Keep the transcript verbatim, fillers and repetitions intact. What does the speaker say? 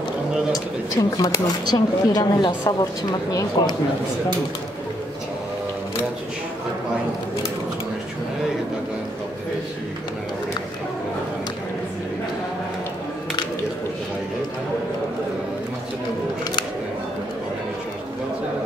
Չենք մտնում, չենք, իրան էլ ասա, որ չմտնի են կողմ։ Լրացուցիչ այդ պահին տեղեկություններ չունեի, հետագայում կապվեցի, հնարավոր է կապվել ընտանիքի անդամների եղբոր տղայի հետ։ Իմացել եմ, որ արդեն ամեն ինչ ավարտված է։